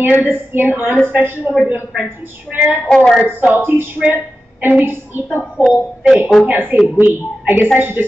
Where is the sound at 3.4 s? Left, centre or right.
Right.